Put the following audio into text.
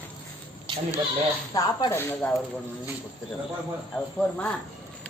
தண்ணி பாட்டில். சாப்பாடு இருந்தது அவருக்கு ஒன்று கொடுத்துட்டு அவர் போருமா?